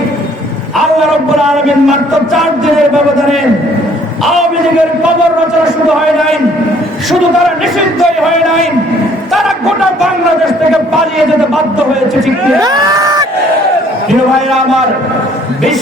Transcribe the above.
আল্লাহ রাব্বুল আলামিন মাত্র 4 দিনের ব্যবধানে আওয়ামী লীগের কবর রচনা শুধু হয় নাই, শুধু তারা নিষিদ্ধই হয় নাই, তারা গোটা বাংলাদেশ থেকে পালিয়ে যেতে বাধ্য হয়েছে। ঠিক কি? প্রিয় ভাইরা আমার।